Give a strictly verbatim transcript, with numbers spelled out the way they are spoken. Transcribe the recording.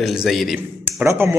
اللي زي دي. رقم.